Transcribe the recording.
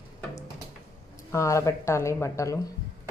ఆరబెట్టాలి బట్టలు.